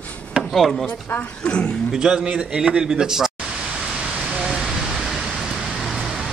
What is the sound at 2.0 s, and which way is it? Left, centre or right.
A man's voice, right.